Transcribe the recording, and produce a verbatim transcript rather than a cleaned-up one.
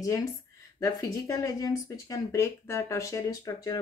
Agents, the physical agents which can break the tertiary structure.